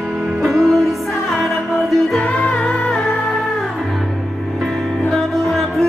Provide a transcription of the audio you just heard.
우리 사랑 모두 다 너무 아프.